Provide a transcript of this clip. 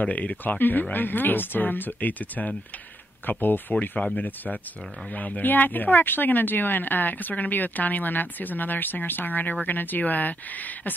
Start at 8 o'clock there, right? And go for 8 to 10. 8 to 10, couple 45-minute sets or around there. Yeah, I think we're actually going to do because we're going to be with Donnie Lynette, who's another singer-songwriter. We're going to do a